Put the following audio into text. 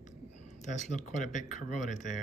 Does look quite a bit corroded there.